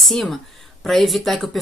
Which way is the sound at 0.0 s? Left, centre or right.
Centre.